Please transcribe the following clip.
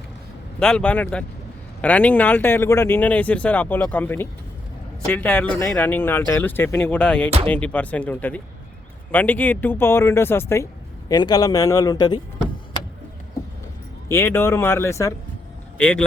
Dal bonnet dal. Running నాలుగు టైర్లు కూడా నిన్ననే వేసారు sir. Apollo company seal టైర్లు ఉన్నాయి. రన్నింగ్ నాలుగు టైర్లు, స్టెప్ని కూడా 80-90% ఉంటుంది. బండికి టూ పవర్ విండోస్ వస్తాయి. వెనకాల మాన్యువల్ ఉంటుంది. ఏ డోర్ మారలేదు సార్. ఏ.